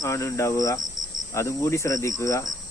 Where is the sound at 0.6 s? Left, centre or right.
Left.